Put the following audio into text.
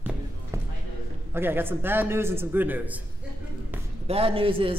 Okay, I got some bad news and some good news. The bad news is